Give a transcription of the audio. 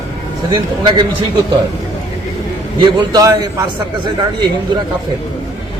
সেদিন ওনাকে মিছিল করতে হয়, গিয়ে বলতে হয় পার্ক সার্কাসে দাঁড়িয়ে হিন্দুরা কাফের।